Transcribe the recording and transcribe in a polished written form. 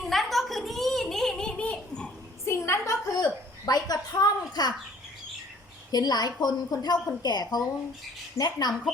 นั้นก็คือนี่นี่นี่นี่ สิ่งนั้นก็คือใบกระท่อมค่ะ เห็นหลายคนคนเฒ่าคนแก่เขา แนะนำเขา